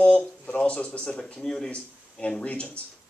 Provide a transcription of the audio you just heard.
But also specific communities and regions.